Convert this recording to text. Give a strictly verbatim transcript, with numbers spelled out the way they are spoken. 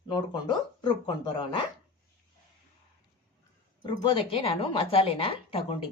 ನೋಡಿಕೊಂಡು ರುಬ್ಕೊಂಡು ಬರೋಣ. ರುಬ್ಬೋದಕ್ಕೆ ನಾನು ಮಸಾಲೆನ ತಗೊಂಡಿದ್ದೀನಿ.